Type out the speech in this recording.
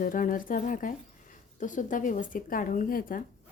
रनरचा भाग आहे तो सुद्धा व्यवस्थित काढून घ्यायचा.